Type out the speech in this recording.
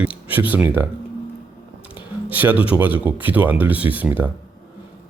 쉽습니다. 시야도 좁아지고 귀도 안 들릴 수 있습니다.